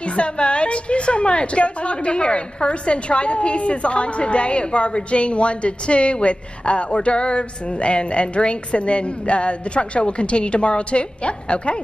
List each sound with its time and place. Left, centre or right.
0.0 s a woman's voice: left